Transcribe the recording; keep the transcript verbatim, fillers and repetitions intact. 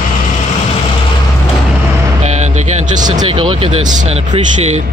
And again, just to take a look at this and appreciate.